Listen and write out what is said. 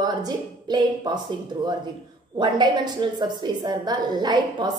Origin, plane passing through origin. One dimensional சப்ஸ்பேஸாக இருந்தால் line passing.